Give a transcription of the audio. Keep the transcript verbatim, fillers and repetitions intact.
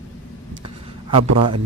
عبر.